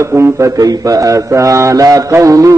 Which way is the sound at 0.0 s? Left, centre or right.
Right.